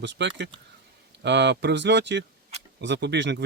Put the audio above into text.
Безпеки. А при взльоті запобіжник.